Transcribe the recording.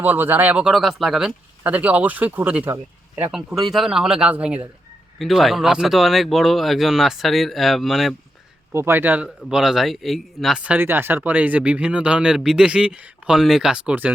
বলবো যারা অ্যাভোকাডো গাছ লাগাবেন তাদেরকে অবশ্যই খুঁটো দিতে হবে, এরকম খুঁটো দিতে হবে, না হলে গাছ ভেঙে যাবে। কিন্তু ভাই আপনি তো অনেক বড় একজন নার্সারির মানে প্রোপাইটার বলা যায়। এই নার্সারিতে আসার পরে এই যে বিভিন্ন ধরনের বিদেশি ফল নিয়ে কাজ করছেন।